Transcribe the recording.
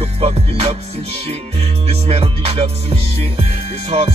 Fucking up some shit. Dismantle, deduct some shit. It's hard.